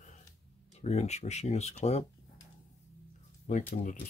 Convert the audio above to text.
3-inch machinist clamp. Link in the